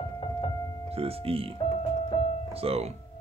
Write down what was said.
to this E. So.